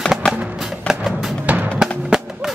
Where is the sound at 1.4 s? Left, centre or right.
Right.